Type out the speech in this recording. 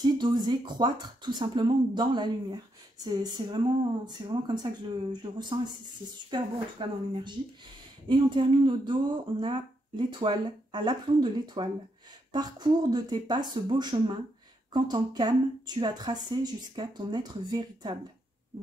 D'oser croître tout simplement dans la lumière. C'est vraiment comme ça que je le ressens et c'est super beau en tout cas dans l'énergie. Et on termine au dos, on a l'étoile, à l'aplomb de l'étoile. Parcours de tes pas ce beau chemin, quand en cam tu as tracé jusqu'à ton être véritable.